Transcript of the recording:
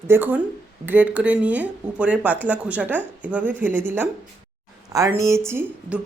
দেখুন, গ্রেট করে নিয়ে উপরের পাতলা খোসাটা এভাবে ফেলে দিলাম। আর নিয়েছি দুটো।